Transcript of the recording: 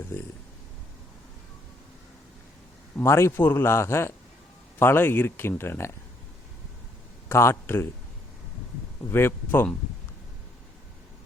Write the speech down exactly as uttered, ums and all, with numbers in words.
மறைபொருளாக பல இருக்கின்றன. காற்று, வெப்பம்.